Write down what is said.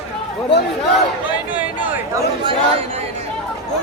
Barishal.